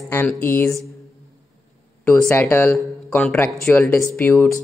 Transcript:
to settle contractual disputes.